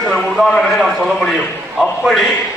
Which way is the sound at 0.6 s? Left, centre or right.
Centre.